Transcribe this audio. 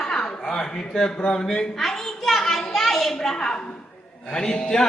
ആ അനീറ്റ എബ്രഹാമിനെ. അനീറ്റ അന്ന എബ്രഹാം. അനീറ്റ.